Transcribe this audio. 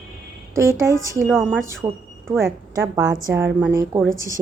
তো এটাই ছিল আমার ছোট্ট একটা বাজার মানে করেছি।